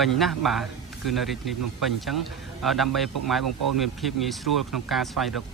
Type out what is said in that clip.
ញណាបាទគឺនៅរាជធានីភ្នំពេញអញ្ចឹងដើម្បីពុកម៉ែបងប្អូនមានភាពងាយស្រួលក្នុងការស្វែងរក។